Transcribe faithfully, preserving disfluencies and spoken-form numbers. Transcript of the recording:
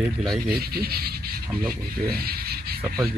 दिलाई गई थी। हम लोग उनके सफल।